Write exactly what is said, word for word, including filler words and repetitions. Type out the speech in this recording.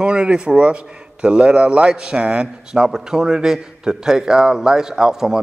Opportunity for us to let our light shine. It's an opportunity to take our lights out from under.